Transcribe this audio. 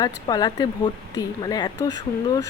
গাছপালাতে ভর্তি, মানে এত সুন্দর।